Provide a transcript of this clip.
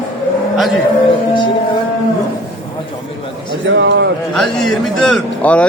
Hacı. Hacı 24. Ara.